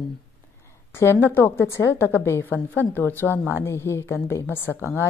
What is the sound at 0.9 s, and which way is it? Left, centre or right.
A woman's voice, left.